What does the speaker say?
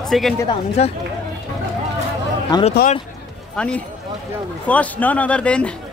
Second त्यता हुनुहुन्छ हाम्रो थर्ड, अनि first none other than.